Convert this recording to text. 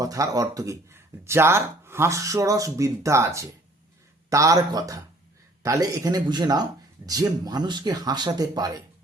কথার অর্থ কি? যার হাস্যরস বিদ্যা আছে তার কথা। তাহলে এখানে বুঝে নাও, যে মানুষকে হাসাতে পারে।